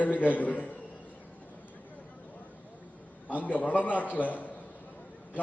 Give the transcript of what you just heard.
கேட்கிறேன். அங்க வடநாட்டுல.